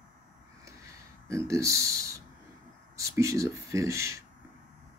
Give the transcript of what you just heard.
And this species of fish.